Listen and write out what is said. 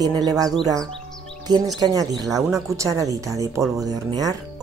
Tiene levadura, tienes que añadirla una cucharadita de polvo de hornear.